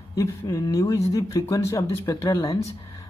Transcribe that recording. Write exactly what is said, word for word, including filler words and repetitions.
If nu is the frequency of the spectral lines.